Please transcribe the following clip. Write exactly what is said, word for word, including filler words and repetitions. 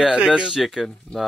Yeah, that's chicken. No.